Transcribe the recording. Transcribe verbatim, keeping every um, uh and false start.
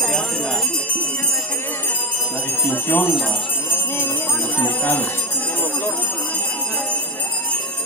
Se hace la, la distinción la, de los invitados.